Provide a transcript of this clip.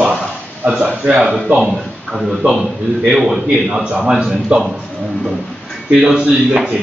啊转，所以要有个动能，它这个动能就是给我电，然后转换成动能，转换成动能，这都是一个简。